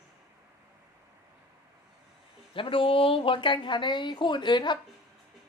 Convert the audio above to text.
แล้วมาดูผลการแข่งขันในคู่อื่นๆครับ